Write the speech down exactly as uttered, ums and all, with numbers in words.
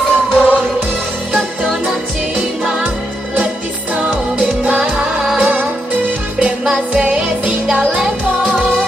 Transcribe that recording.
Boj. Kako noćima leti snovima, prema zvezdi daleko.